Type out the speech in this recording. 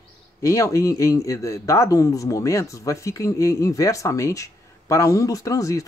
Dado um dos momentos, vai ficar inversamente para um dos transistores.